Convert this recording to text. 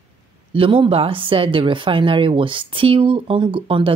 Lumumba said the refinery was still